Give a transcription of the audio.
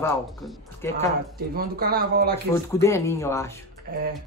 Porque, ah, teve uma do carnaval lá que... Foi com o Deninho, eu acho. É.